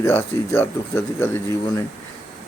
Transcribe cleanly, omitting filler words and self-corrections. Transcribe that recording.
রাশি জাতক জাতিকাদের জীবনে।